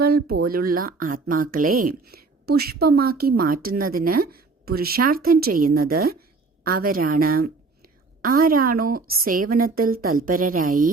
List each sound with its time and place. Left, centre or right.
0.0 s a woman's voice: right